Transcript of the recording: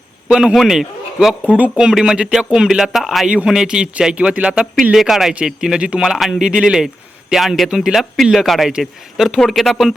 पण होणे किंवा खुडू कोंबडी म्हणजे त्या कोंबडीला आता आई होण्याची इच्छा आहे किंवा तिला आता पिल्ले काढायचे आहेत. तिनं जी तुम्हाला अंडी दिलेली आहेत त्या अंड्यातून तिला पिल्लं काढायचे आहेत. तर थोडक्यात आपण.